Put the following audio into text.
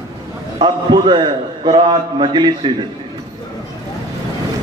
அற்புத கிராத் மஜ்லிஸ் இது.